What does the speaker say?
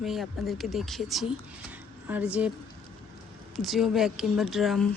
আপনাদেরকে দেখিয়েছি। আর যে জিও ব্যাগ কিংবা ড্রাম।